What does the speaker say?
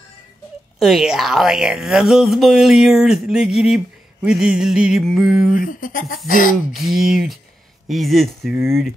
Look at the little smiley Earth. Look at him with his little moon. So cute. He's a third.